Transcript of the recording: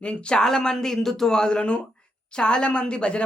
నేను చాలామంది హిందుత్వవాదులను, చాలామంది భజన.